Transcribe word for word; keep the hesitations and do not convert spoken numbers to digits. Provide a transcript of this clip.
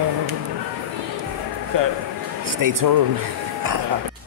Cut. Stay tuned.